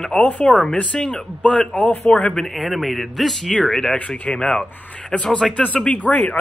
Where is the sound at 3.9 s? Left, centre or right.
Left.